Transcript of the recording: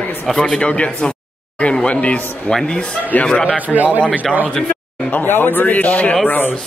Going to go get some f***ing Wendy's. Wendy's? Yeah, bro. Got back from Wawa, McDonald's, and I'm hungry as shit, bro.